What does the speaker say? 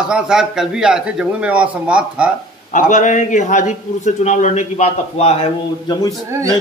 पासवान साहब कल भी आए थे जमुई में, वहाँ संवाद था। आप कह रहे हैं कि हाजीपुर से चुनाव लड़ने की बात अफवाह है, वो जमुई नहीं।